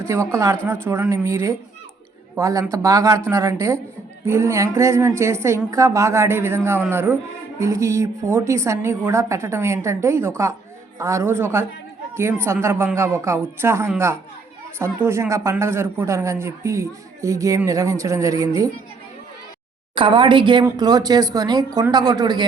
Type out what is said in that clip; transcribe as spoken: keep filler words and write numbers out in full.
ప్రతి ఒక్కరు ఆడుతున్నారు చూడండి మీరే. వాళ్ళు ఎంత బాగా ఆడుతున్నారంటే వీళ్ళని ఎంకరేజ్మెంట్ చేస్తే ఇంకా బాగా ఆడే విధంగా ఉన్నారు. వీళ్ళకి ఈ పోటీస్ అన్నీ కూడా పెట్టడం ఏంటంటే ఇది ఒక ఆ రోజు ఒక గేమ్ సందర్భంగా ఒక ఉత్సాహంగా సంతోషంగా పండగ జరుపుకోవడానికి అని చెప్పి ఈ గేమ్ నిర్వహించడం జరిగింది. కబడ్డీ గేమ్ క్లోజ్ చేసుకొని కుండకొట్టుడు గేమ్.